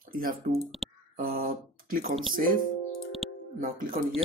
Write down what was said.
You have to click on save. Now click on yes.